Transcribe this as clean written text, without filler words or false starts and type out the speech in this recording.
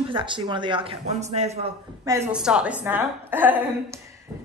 Is actually one of the Arket ones. May as well start this now.